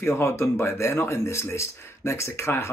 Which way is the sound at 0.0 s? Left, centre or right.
Left.